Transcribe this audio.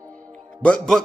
But